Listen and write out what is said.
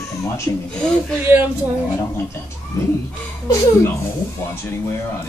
Been watching me. Oh, yeah, I'm sorry. No, I don't like that. Me? No. Watch anywhere on.